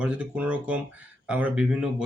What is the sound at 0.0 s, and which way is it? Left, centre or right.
Speech, centre.